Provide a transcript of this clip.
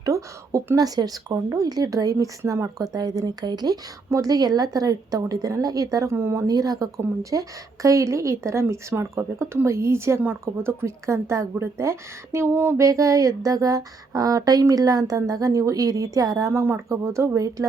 ಉಪ್ಪನ್ನ ಸೇರಿಸ್ಕೊಂಡು ಇಲ್ಲಿ ಡ್ರೈ ಮಿಕ್ಸ್ನ ಮಾಡ್ಕೋತಾ ಇದ್ದೀನಿ ಕೈಲಿ. ಮೊದಲಿಗೆ ಎಲ್ಲ ಥರ ಹಿಟ್ಟು ತೊಗೊಂಡಿದ್ದೀನಲ್ಲ, ಈ ಥರ ನೀರು ಹಾಕೋಕ್ಕೂ ಮುಂಚೆ ಕೈಲಿ ಈ ಥರ ಮಿಕ್ಸ್ ಮಾಡ್ಕೋಬೇಕು. ತುಂಬ ಈಸಿಯಾಗಿ ಮಾಡ್ಕೋಬೋದು, ಕ್ವಿಕ್ ಅಂತ ಆಗಿಬಿಡುತ್ತೆ. ನೀವು ಬೇಗ ಎದ್ದಾಗ ಟೈಮ್ ಇಲ್ಲ ಅಂತಂದಾಗ ನೀವು ಈ ರೀತಿ ಆರಾಮಾಗಿ ಮಾಡ್ಕೋಬೋದು. ವೆಯ್ಟ್.